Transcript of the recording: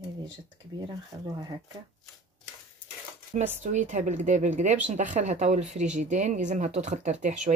هذه جت كبيرة نخلوها هكا. ما استويتها بالقدا بالقدا باش ندخلها تو الفريجيدان، لازمها تدخل ترتاح شوية.